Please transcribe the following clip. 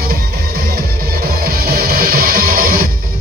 (no speech)